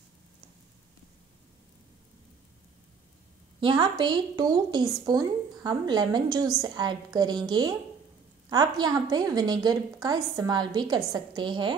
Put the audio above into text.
यहाँ पे 2 टीस्पून हम lemon juice add करेंगे। आप यहाँ पे विनेगर का इस्तेमाल भी कर सकते हैं।